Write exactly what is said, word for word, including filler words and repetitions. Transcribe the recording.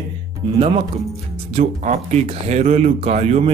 नमक जो आपके घरेलू कार्यों में।